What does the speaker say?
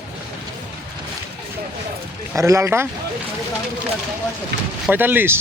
আরে লালটা 45।